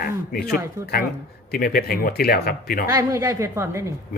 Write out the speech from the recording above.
นี่ชุดครั้งที่แม่เพชรให้งวดที่แล้วครับพี่น้อง ได้มือยายเพชรพร้อมได้นี่